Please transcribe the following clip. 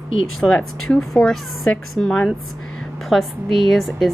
each. So that's 2, 4, 6 months plus these is